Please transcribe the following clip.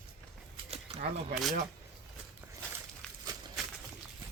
હાલો ભાઈ, લ્યો.